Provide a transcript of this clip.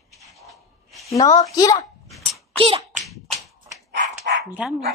No, Kira. Kira. Mira, mira.